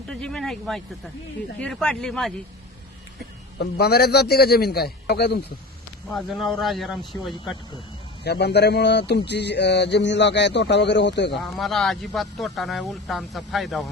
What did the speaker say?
जमीन आहे की माहित तर हिर पाडली माझी. पण बंधाऱ्यात जाते का जमीन? काय नाव काय तुमचं? माझं नाव राजाराम शिवाजी काटकर. या बंधाऱ्यामुळं तुमची जमिनीला काय तोटा वगैरे होतोय का? आम्हाला अजिबात तोटा नाही, उलटा आमचा फायदा.